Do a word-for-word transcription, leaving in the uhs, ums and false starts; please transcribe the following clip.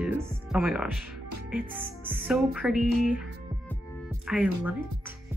Oh my gosh, it's so pretty. I love it.